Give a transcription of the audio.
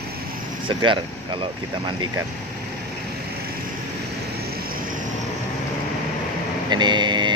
Segar kalau kita mandikan. Ini.